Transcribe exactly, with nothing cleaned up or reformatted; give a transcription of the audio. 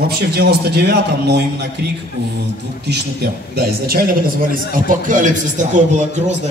Вообще в девяносто девятом, но именно Крик в две тысячи первом. Да, изначально вы назывались «Апокалипсис», такое было грозное.